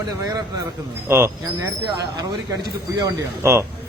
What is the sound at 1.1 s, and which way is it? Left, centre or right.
Speech, right.